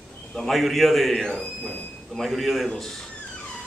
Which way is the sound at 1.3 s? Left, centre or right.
Centre.